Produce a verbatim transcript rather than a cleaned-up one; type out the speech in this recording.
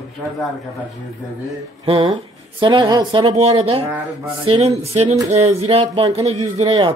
Söz arkadaşıyız dedi. Ha. Sana ha, sana bu arada Yarın bana senin senin e, Ziraat Bankana yüz liraya.